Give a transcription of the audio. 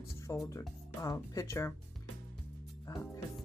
Folder picture, because